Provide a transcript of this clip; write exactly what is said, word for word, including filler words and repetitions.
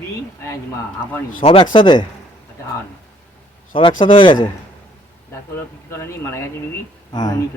Asthma, হাঁপানি। সব একসাথে? টান। সব একসাথে হয়ে গেছে। ডাক্তার কিছু করেনি, মারা গেছে রুগী। হ্যাঁ।